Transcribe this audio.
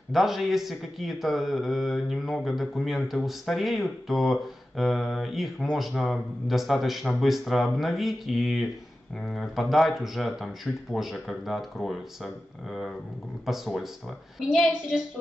Даже если какие-то немного документы устареют, то их можно достаточно быстро обновить и подать уже там чуть позже, когда откроются посольства. Меня интересует.